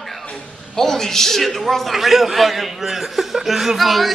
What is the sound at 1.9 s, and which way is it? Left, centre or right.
Speech, centre.